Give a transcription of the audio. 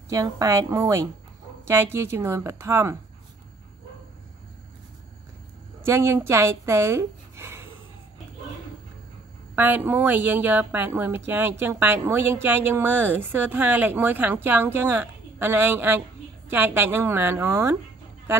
ចឹង81ចែកជាចំនួនបឋមចឹងយើងចែកទៅ81យើងយក81មកចែកចឹង81យើងចែកយើងមើលសួរថាលេខ1ខាងចុងចឹងអូនឯងអាចចែកដាច់នឹងប្រហែលអូន?